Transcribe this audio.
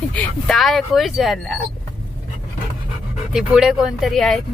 ताय खुश झाला. ती पुढे कोणतरी आहेत.